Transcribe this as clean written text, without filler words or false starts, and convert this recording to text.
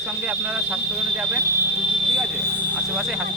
সঙ্গে আপনারা স্বাস্থ্যকেন্দ্রে যাবেন, ঠিক আছে? আশেপাশে।